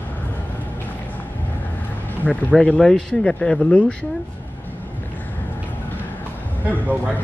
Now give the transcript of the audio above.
Got the regulation, got the evolution. Here we go, right.